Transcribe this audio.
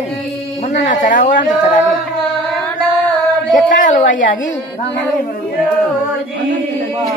मन्ना ना चरा और तो चरा ले। कितना हलवाई आ गई।